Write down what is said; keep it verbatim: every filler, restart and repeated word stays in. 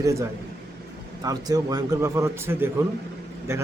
যায়। তার চেয়েও ভয়ঙ্কর ব্যাপার হচ্ছে, দেখুন, দেখা।